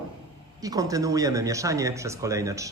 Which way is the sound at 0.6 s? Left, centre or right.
Centre.